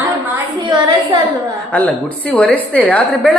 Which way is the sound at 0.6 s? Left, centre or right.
Right.